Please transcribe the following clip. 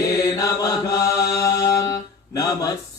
नमः। नमः।